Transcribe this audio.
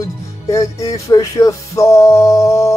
In Ifeshe.